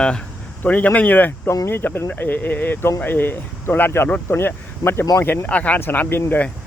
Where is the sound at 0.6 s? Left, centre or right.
Left.